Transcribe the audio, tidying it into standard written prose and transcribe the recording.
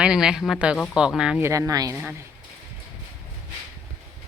อยหนึ่งเลยมาต่อยก็กรอกน้ำอยู่ด้านในนะคะ